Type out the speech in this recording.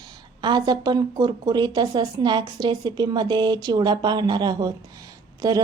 आज आपण कुरकुरीत असा स्नॅक्स रेसिपीमध्ये चिवडा पाहणार आहोत. तर.